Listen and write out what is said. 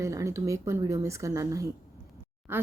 आणि तुम्ही एक पण व्हिडिओ मिस करणार नाही. आज.